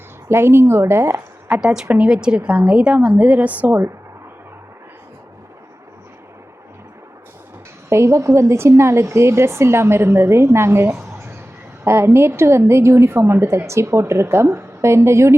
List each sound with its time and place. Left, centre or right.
0.3 s a woman's voice: right
1.6 s a woman's voice: centre
7.9 s a woman's voice: right